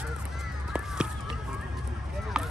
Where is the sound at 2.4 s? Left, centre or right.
Centre.